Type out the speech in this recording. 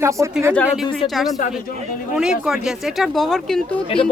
কাপড় থেকে যারা দুই সেট নেবেন তাদের জন্য অনেক গর্জিয়াস। এটার বহর কিন্তু 3।